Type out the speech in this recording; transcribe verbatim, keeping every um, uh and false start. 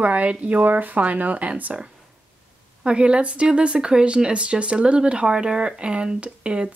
Write your final answer. Okay, let's do this equation. It's just a little bit harder and it's